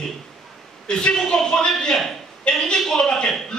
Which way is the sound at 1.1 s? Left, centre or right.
Centre.